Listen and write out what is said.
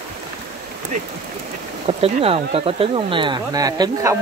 Có trứng không? Coi có trứng không nè? Nè trứng không.